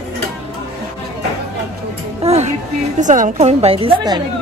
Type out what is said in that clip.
This one I'm coming by this time.